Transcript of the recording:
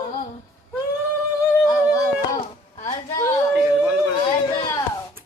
ঠিক আছে, বন্ধ করে দিন।